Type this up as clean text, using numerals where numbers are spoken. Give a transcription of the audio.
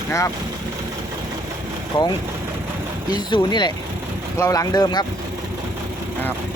นะครับ ของ อีซูซุนี่แหละ เราหลังเดิมครับ นะครับ